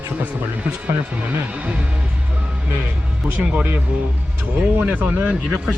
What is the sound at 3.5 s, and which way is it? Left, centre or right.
Speech, right.